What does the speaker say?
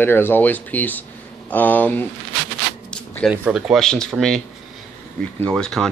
Later, as always, peace. If you got any further questions for me, you can always contact.